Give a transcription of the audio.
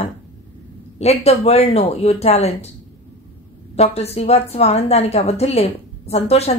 Let the world know your talent. Doctor Srivastava ఆనందానికి అవధులు లేవు. సంతోషం.